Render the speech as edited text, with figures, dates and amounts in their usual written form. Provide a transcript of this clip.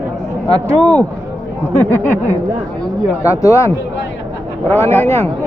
Aduh. Kaduan. Ora wani nyang.